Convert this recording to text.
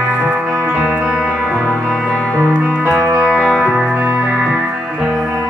(no speech)